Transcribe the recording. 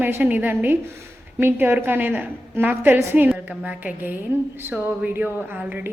ఇదండి. మీకు ఎవరికైనా నాకు తెలిసిన. Welcome back again. So video already.